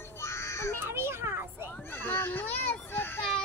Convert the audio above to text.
मैं भी यहाँ से। मामू ऐसे।